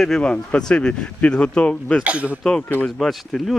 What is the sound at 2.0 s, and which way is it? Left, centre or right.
Speech, centre.